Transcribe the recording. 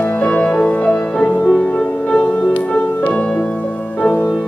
(no speech)